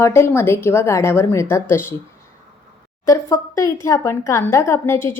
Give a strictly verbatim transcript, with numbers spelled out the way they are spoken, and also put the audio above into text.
हॉटेलमध्ये किंवा गाड्यावर मिळतात तशी. तर फक्त इथे आपण कांदा कापण्याची जी